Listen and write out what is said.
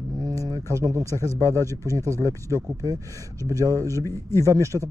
każdą tą cechę zbadać i później to zlepić do kupy, żeby i wam jeszcze to.